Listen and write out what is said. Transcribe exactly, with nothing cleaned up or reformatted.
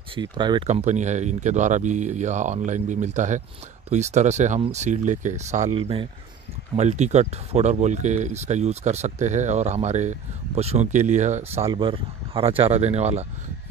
अच्छी private company है, इनके द्वारा भी यह ऑनलाइन भी मिलता है। तो इस तरह से हम सीड लेके साल में मल्टीकट फोडर बोल के इसका यूज़ कर सकते हैं और हमारे पशुओं के लिए साल भर हरा चारा देने वाला।